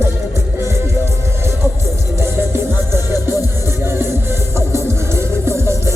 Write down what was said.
เดียวเอาเกิดที่ไหนไม่มีความสุขเพียงคนเดียวเอาวันนี้ไม่ต้อง